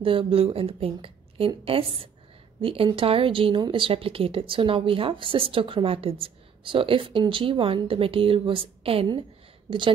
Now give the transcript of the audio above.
The blue and the pink. In S, the entire genome is replicated. So now we have sister chromatids. So if in G1 the material was N, the